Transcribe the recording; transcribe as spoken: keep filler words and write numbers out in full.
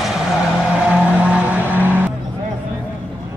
(no speech)